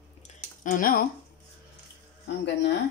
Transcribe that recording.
Oh no, I'm gonna